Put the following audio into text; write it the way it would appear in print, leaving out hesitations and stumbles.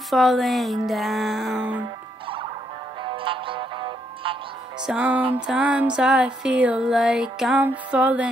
Falling down. Sometimes I feel like I'm falling.